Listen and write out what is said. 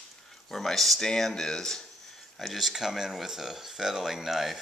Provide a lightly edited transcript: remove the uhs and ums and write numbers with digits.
Where my stand is, I just come in with a fettling knife.